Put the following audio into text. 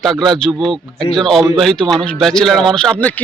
তাগড়া যুবক, একজন অবিবাহিত মানুষ, ব্যাচেলার মানুষ, আপনি কি?